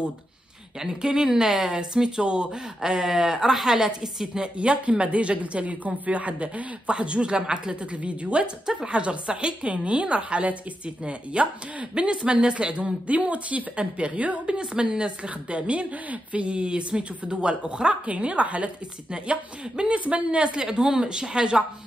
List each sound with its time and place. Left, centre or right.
0.7 s speech: centre
4.6 s speech: right
14.4 s speech: right
19.9 s speech: right